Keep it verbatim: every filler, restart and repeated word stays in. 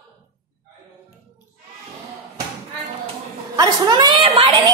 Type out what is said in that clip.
আরে শোনো না, বাইরে।